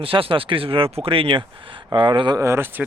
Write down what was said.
Зараз у нас скрізь вже по Україні.